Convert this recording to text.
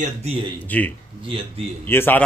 अद्दी है ये। जी जी, अद्दी है ये सारा।